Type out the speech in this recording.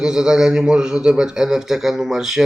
Zadania nie możesz odebrać NFT numer 7.